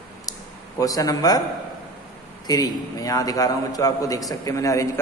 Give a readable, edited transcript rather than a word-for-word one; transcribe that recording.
Question number 3 मैं यहाँ दिखा रहा हूँ बच्चों, आपको देख सकते हैं मैंने अरेंज।